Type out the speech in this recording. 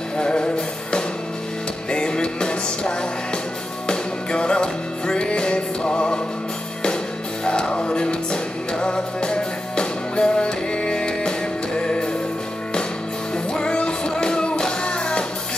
Her name in the sky. I'm gonna free fall out into nothing. I'm gonna leave this world for a while.